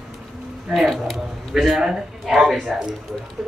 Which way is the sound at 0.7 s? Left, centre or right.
Centre.